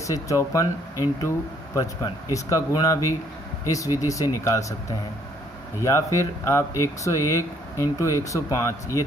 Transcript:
से 54 इंटू 55 इसका गुणा भी इस विधि से निकाल सकते हैं, या फिर आप 101 इंटू 105 ये।